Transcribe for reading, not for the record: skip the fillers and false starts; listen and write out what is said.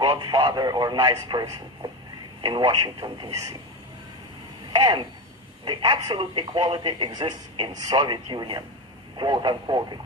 Godfather or nice person in Washington, D.C. And the absolute equality exists in Soviet Union, quote unquote.